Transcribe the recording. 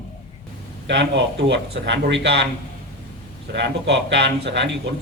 การออกตรวจสถานบริการ สถานประกอบการสถานีขน